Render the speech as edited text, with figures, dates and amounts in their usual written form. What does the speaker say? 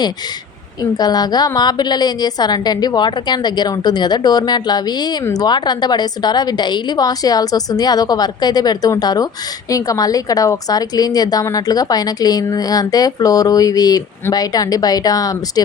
ఇంకా అలాగా మా పిల్లలు ఏం చేస్తారంటే అండి, వాటర్ can దగ్గర ఉంటుంది కదా డోర్ మ్యాట్లు, అవి వాటర్ అంతా పడేస్తుంటారు. అవి డైలీ వాష్ చేయాల్సి వస్తుంది. అదొక వర్క్ అయితే పెడుతూ ఉంటారు. ఇంకా మళ్ళీ ఇక్కడ ఒకసారి క్లీన్ చేద్దాం అన్నట్లుగా పైన క్లీన్ అంటే ఫ్లోరు ఇవి బయట అండి, బయట.